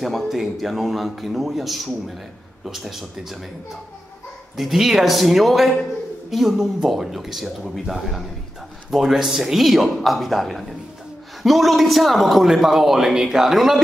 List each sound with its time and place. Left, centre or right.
0.0 s a man's voice: centre
4.6 s a man's voice: centre